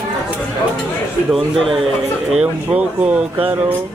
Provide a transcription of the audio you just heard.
Donde es un poco caro.